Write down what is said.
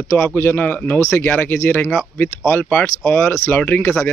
तो आपको जो है ना 9 से 11 kg रहेगा with all parts और स्लॉटरिंग के साथ।